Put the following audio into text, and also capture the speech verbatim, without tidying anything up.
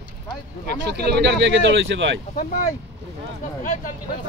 একশো কিলোমিটার বেগে দৌড়াইছে ভাই। হাসান ভাই।